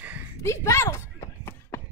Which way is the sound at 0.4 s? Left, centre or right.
Left.